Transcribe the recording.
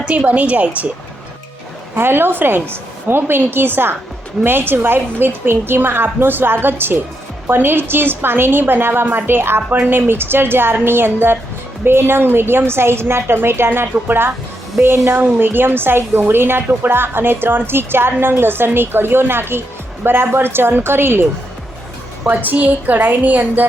બની જાય છે. હેલો ફ્રેન્ડ્સ, હું Pinky Shah, match vibe with પિંકીમાં આપનું સ્વાગત છે. પનીર ચીઝ પાનીની બનાવવા માટે આપણને મિક્સચર જારની અંદર 2 નંગ મીડિયમ સાઇઝના ટમેટાના ટુકડા, 2 નંગ મીડિયમ સાઇઝ ડુંગળીના ટુકડા અને 3થી 4 નંગ લસણની કળીઓ નાખી બરાબર ચર્ન કરી લેવું. પછી એક કઢાઈની અંદર.